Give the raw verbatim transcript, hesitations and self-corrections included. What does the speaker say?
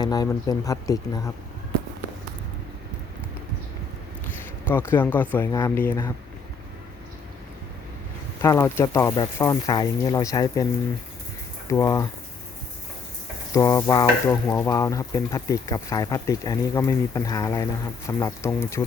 ในมันเป็นพลาสติกนะครับ ก็เครื่องก็สวยงามดีนะครับ ถ้าเราจะต่อแบบซ่อนสายอย่างนี้เราใช้เป็นตัวตัววาล์วตัวหัววาล์วนะครับ เป็นพลาสติกกับสายพลาสติก อันนี้ก็ไม่มีปัญหาอะไรนะครับสำหรับตรงชุด